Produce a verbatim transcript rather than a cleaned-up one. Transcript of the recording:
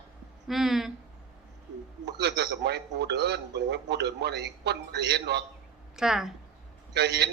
อืม บ่คือแต่สมัยปู่เดินสมัยปู่เดินบ่ได้คนบ่ได้เห็นหรอก ค่ะ ก็เห็น